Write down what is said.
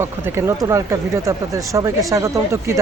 পক্ষ থেকে নতুন আরেকটা ভিডিওতে আপনাদের সবাইকে স্বাগতম। তো কি।